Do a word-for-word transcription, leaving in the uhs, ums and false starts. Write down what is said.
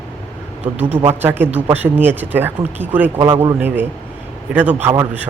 তো দুটো বাচ্চাকে দুপাশে নিয়েছে, তো এখন কি করে এই কলাগুলো নেবে এটা তো ভাবার বিষয়।